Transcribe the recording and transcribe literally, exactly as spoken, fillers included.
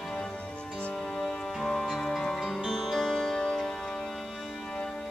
(no speech)